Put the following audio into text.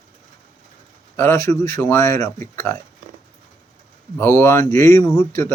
তারা শুধু সময়ের অপেক্ষায়। ভগবান যেই মুহূর্তে।